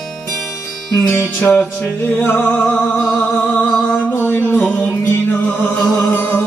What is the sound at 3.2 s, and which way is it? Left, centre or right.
Music, centre.